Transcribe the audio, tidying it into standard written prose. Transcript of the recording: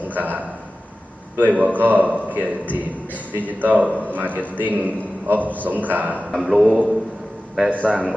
งขลา ด้วยหัวข้อ Creative Digital Marketing of สงขลาความรู้ และสร้าง